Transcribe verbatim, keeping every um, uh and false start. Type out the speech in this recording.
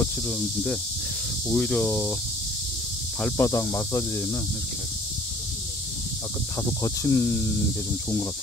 거칠은데 오히려 발바닥 마사지에는 이렇게 약간 다소 거친 게 좀 좋은 것 같아요.